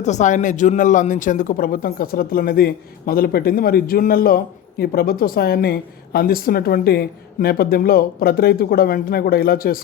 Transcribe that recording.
సాయాన్ని జూన్ నెలలో అందించేందుకు ప్రభుత్వం కసరత్తులు అనేది మొదలుపెట్టింది. మరి జూన్ నెలలో ఈ ప్రభుత్వ సాయాన్ని అందిస్తున్నటువంటి నేపథ్యంలో ప్రతి రైతు కూడా వెంటనే కూడా ఇలా.